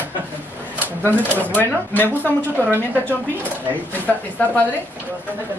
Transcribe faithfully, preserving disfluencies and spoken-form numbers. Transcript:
Entonces, pues bueno, me gusta mucho tu herramienta, Chompi. Está, está padre.